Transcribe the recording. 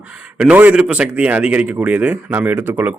நோய் எதிர்ப்பு சக்தியை அதிகரிக்கக்கூடியது நாம் எடுத்துக்கொள்ளக்கூடிய.